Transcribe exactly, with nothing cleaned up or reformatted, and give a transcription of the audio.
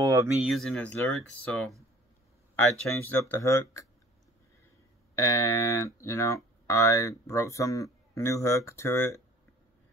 Of me using his lyrics, so I changed up the hook, and you know, I wrote some new hook to it.